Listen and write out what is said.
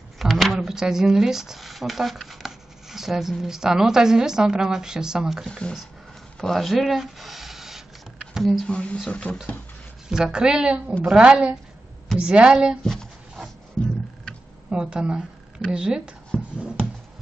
А, ну, может быть, один лист. Вот так. Если один лист. А, ну вот один лист, она прям вообще сама крепилась. Положили. Где-нибудь, может быть, вот тут. Закрыли, убрали, взяли. Вот она лежит.